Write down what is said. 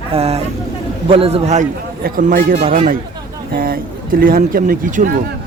বলে যে ভাই এখন মাইকের ভাড়া নাই, তাহলে এখন কেমনে কি চলবো?